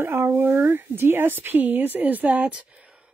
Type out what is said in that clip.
Our DSPs is that